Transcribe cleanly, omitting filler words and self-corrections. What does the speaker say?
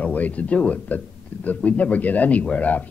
Way to do it, that we'd never get anywhere after.